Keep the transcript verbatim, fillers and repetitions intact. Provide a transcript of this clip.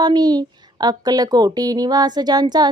स्वामी. अक्कलकोटी निवास ज्यांचा.